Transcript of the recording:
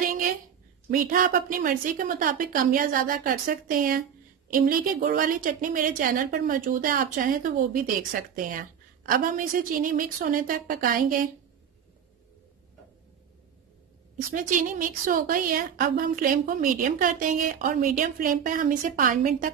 देंगे। मीठा आप अपनी मर्जी के मुताबिक कम या ज़्यादा कर सकते हैं। इमली के गुड़ वाली चटनी मेरे चैनल पर मौजूद है, आप चाहें तो वो भी देख सकते हैं। अब हम इसे चीनी मिक्स होने तक पकाएंगे। इसमें चीनी मिक्स हो गई है। अब हम फ्लेम को मीडियम कर देंगे और मीडियम फ्लेम पर हम इसे 5 मिनट तक।